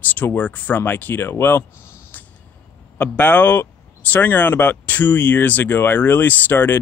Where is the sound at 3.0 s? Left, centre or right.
Left.